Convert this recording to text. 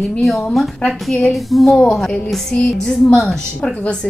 mioma para que ele morra, ele se desmanche, para que você